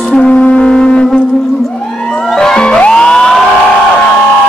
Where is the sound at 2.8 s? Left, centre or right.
Centre.